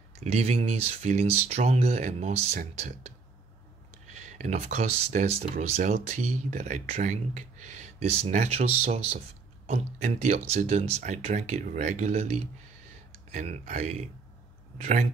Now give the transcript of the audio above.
Leaving me feeling stronger and more centered. And of course, there's the Roselle tea that I drank, this natural source of antioxidants. I drank it regularly, and I drank